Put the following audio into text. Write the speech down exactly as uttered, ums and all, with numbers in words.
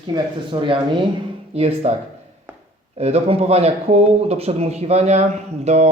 Wszystkimi akcesoriami jest tak. Do pompowania kół, do przedmuchiwania, do